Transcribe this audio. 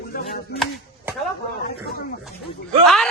আরে।